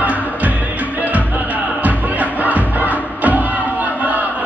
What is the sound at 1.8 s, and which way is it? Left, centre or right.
Music, right.